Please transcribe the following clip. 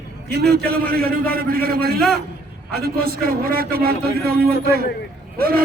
ಇನ್ನು ಕೆಲವು ಮನೆಗೆ ಅನುದಾನ ಬಿಡುಗಡೆ ಮಾಡಿಲ್ಲ. ಅದಕ್ಕೋಸ್ಕರ ಹೋರಾಟ ಮಾಡ್ತಾ ಇದ್ದೀವಿ ನಾವು ಇವತ್ತು. ಹೋರಾಟ.